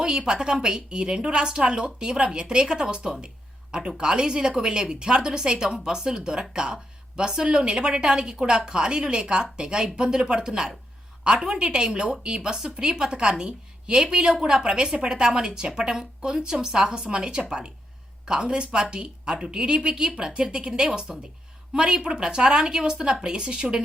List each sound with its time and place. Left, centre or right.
0.0 s a woman's voice: right